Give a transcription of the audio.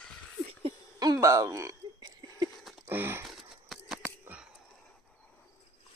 Babu.